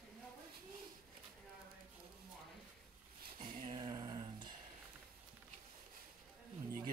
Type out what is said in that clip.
And when you get